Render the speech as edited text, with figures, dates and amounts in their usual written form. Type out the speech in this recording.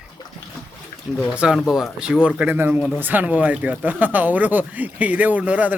ಒಂದು ಹೊಸ ಅನುಭವ ಶಿವ ಅವ್ರ ಕಡೆಯಿಂದ ನಮಗೊಂದು ಹೊಸ ಅನುಭವ ಆಯ್ತು ಇವತ್ತು. ಅವರು ಇದೇ ಊರಿನವರು, ಆದರೆ.